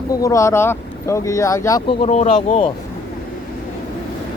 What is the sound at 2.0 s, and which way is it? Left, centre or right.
Speech, left.